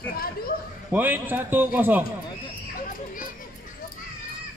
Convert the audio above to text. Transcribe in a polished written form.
Poin 1-0.